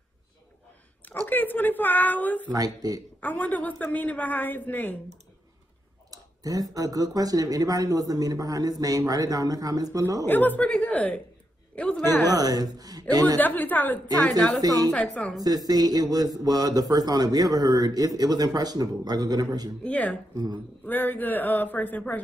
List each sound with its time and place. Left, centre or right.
1.0 s speech: left
2.5 s a man's voice: right
3.2 s speech: left
6.0 s a man's voice: right
10.2 s a man's voice: left
12.3 s a man's voice: right
13.4 s speech: left
14.6 s a man's voice: right
19.8 s speech: centre
20.3 s speech: right
20.8 s speech: left